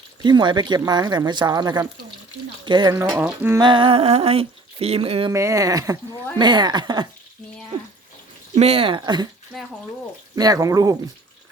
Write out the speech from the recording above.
พี่หมวยไปเก็บมาตั้งแต่เมื่อเช้านะครับ แกงหน่อไม้ฝีมือแม่ แม่ เมีย แม่ แม่ของลูก แม่ของลูก